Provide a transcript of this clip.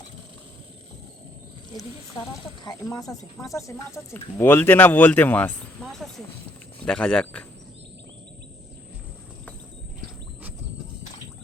এদিকে সারা তো খায়। মাছ আছে, মাছ আছে, মাছ আছে। বলতে না বলতে মাছ। মাছ আছে। দেখা যাক।